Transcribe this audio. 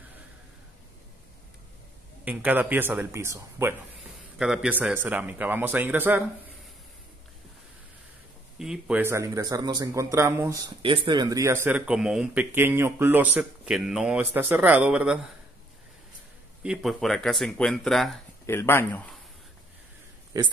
En cada pieza del piso. Bueno, cada pieza de cerámica. Vamos a ingresar. Y pues al ingresar nos encontramos, este vendría a ser como un pequeño closet que no está cerrado, ¿verdad? Y pues por acá se encuentra el baño. Este